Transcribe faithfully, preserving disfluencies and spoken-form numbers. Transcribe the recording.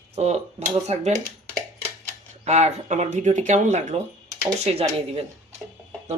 তো ভালো থাকবেন, আর আমার ভিডিওটি কেমন লাগলো অবশ্যই জানিয়ে দিবেন।